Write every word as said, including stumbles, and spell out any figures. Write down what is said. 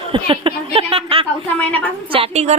चौथ्या महिन्यापासून चॅटिंग.